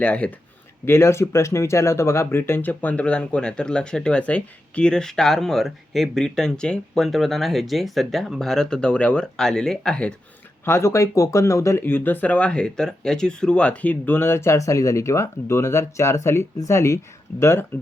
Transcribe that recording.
आहेत. गेल्या वर्षी प्रश्न विचारला होता बघा, ब्रिटनचे पंतप्रधान कोण आहेत? तर लक्षात ठेवायचं आहे, कीर स्टारमर हे ब्रिटनचे पंतप्रधान आहेत, जे सध्या भारत दौऱ्यावर आलेले आहेत. हा जो काही कोकण नौदल युद्ध सराव आहे, तर याची सुरुवात ही 2004 साली झाली किंवा 2004 साली झाली. दर